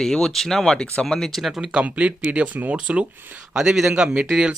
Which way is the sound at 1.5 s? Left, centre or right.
Centre.